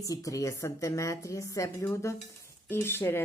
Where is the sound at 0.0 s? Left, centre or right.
Left.